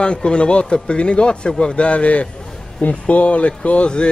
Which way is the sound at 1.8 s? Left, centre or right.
Left.